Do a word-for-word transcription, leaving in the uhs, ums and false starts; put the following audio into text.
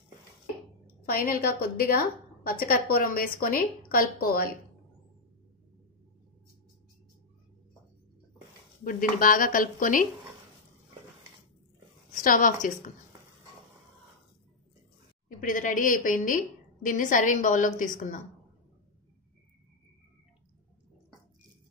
ఫైనల్గా కొద్దిగా పచ్చకర్పూరం వేసుకొని కలుపుకోవాలి. ఇప్పుడు దీన్ని బాగా కలుపుకొని స్టవ్ ఆఫ్ చేసుకుందాం. ఇప్పుడు ఇది రెడీ అయిపోయింది. దీన్ని సర్వింగ్ బౌల్లోకి తీసుకుందాం.